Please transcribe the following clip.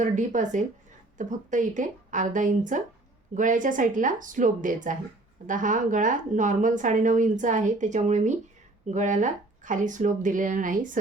जर डीप असेल तर फक्त इथे अर्धा इंच गळ्याच्या साईडला स्लोप द्यायचा आहे. आता हा गळा नॉर्मल 9.5 इंच आहे, त्याच्यामुळे मी गळ्याला खाली स्लोप दिलेला नाही.